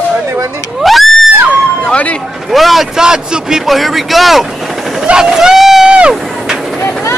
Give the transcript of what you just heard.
Wendy, Wendy. Wendy, we're on Tatsu, people. Here we go. Tatsu!